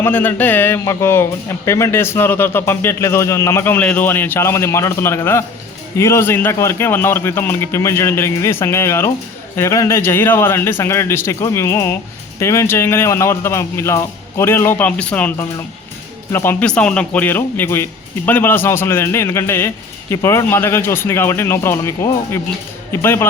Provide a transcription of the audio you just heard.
మంది ఏంటంటే మాకు పేమెంట్ చేస్తున్నారు, తర్వాత పంపించట్లేదు, నమ్మకం లేదు అని చాలామంది మాట్లాడుతున్నారు కదా. ఈరోజు ఇందాక వరకే 1 అవర్ క్రితం మనకి పేమెంట్ చేయడం జరిగింది సంగయ్య గారు. ఇది ఎక్కడంటే జహీరాబాద్ అండి, సంగారెడ్డి డిస్టిక్. మేము పేమెంట్ చేయగానే 1 అవర్ తర్వాత ఇలా కొరియర్లో పంపిస్తూ ఉంటాం మేడం. ఇలా పంపిస్తూ ఉంటాం కొరియరు. మీకు ఇబ్బంది పడాల్సిన అవసరం లేదండి, ఎందుకంటే ఈ ప్రోడక్ట్ మా దగ్గర నుంచి వస్తుంది కాబట్టి నో ప్రాబ్లం. మీకు ఇబ్బంది పడాల్సిన.